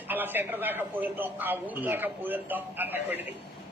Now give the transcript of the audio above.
అలా సెంటర్ దాకా పోయేద్దాం, ఆ ఊరు దాకా పోయేద్దాం అన్నటువంటిది.